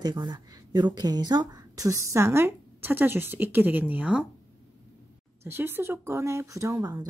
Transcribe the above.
되거나 이렇게 해서 두 쌍을 찾아줄 수 있게 되겠네요. 자, 실수 조건의 부정방정.